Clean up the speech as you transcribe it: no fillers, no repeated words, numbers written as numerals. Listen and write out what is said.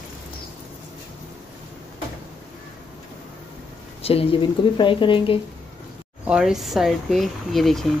चलें जी, अब इनको भी फ्राई करेंगे। और इस साइड पे ये देखें।